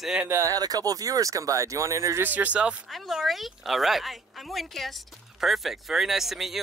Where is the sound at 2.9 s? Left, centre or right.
Centre.